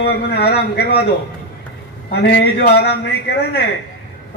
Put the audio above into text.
હવે મને આરામ કરવા દો. અને એ જો આરામ નહીં કરે ને.